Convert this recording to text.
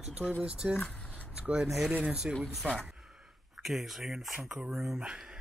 To ToyBiz 10. Let's go ahead and head in and see what we can find. Okay, so here in the Funko room,